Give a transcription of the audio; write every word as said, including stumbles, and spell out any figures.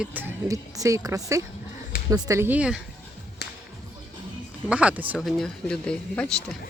Від, від цієї краси ностальгія. Багато сьогодні людей, бачите?